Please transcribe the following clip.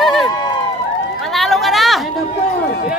Panalo ka na! And of course,